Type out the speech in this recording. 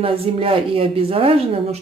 Земля и обеззаражена, но